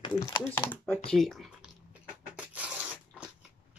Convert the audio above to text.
Le deuxième paquet.